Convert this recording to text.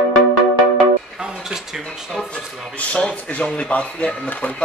How much is too much salt for us to have? Salt is only bad for you in the point.